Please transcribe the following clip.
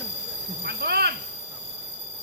Pantun.